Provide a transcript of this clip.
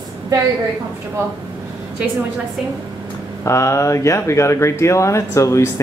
Very, very comfortable. Jason, would you like to say anything? Yeah, we got a great deal on it, so we